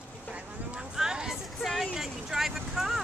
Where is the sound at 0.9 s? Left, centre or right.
Centre.